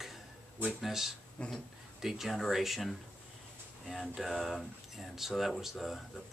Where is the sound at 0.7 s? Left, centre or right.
Centre.